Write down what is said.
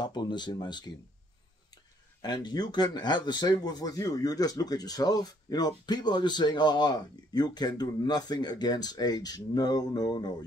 Suppleness in my skin. And you can have the same with you. You just look at yourself. You know, people are just saying, oh, you can do nothing against age. No, no, no.